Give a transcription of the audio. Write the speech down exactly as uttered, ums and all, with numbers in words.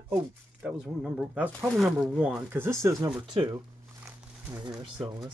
Oh, that was one number. That was probably number one, because this says number two right here. So let's.